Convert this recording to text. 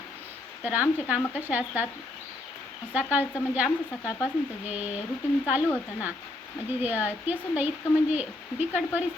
तर आमचे कामं कसे असतात सकाळचं, म्हणजे आमचं सकाळपासूनचं जे रुटीन चालू होतं ना, म्हणजे ते सुद्धा इतकं म्हणजे बिकट परिस्थिती.